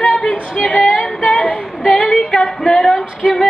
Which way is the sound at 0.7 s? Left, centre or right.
Centre.